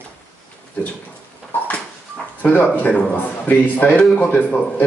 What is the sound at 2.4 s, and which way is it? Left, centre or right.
A man's voice, left.